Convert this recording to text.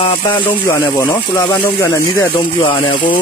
ပန်းအသုံးပြုတာနဲ့ပေါ့နော်။ဆိုလာပန်းအသုံးပြုတာနဲ့မီးစက်အသုံးပြုတာနဲ့အကို